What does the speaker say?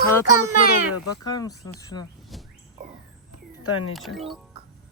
Salatalıklar oluyor. Bakar mısınız şuna? Bir anneciğim.